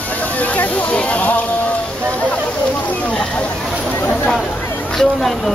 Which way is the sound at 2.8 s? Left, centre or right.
Left.